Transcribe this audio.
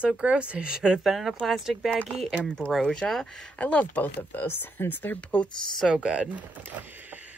So gross. It should have been in a plastic baggie. Ambrosia. I love both of those scents. They're both so good.